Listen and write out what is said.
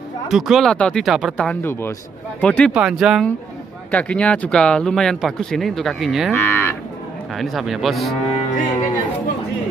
Dugol atau tidak bertanduk, bos. Bodi panjang, kakinya juga lumayan bagus ini untuk kakinya. Nah, ini sapinya, bos.